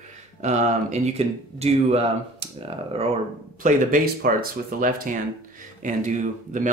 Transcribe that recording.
And you can do or play the bass parts with the left hand and do the